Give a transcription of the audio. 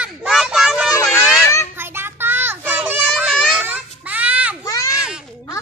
បាន បាន។